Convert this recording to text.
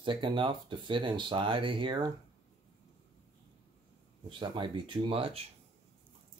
Thick enough to fit inside of here, which that might be too much.